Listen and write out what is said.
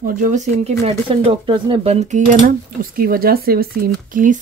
और जो वसीम की मेडिसिन डॉक्टर्स ने बंद की है ना, उसकी वजह से वसीम की।